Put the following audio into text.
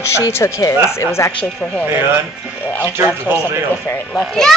She took his. It was actually for him. And Hey, hon, she turned the Elf left her something whole deal. different. Left it.